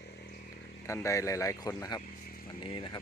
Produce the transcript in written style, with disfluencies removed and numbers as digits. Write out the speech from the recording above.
ท่านใดหลาย ๆ คนนะครับ วันนี้นะครับ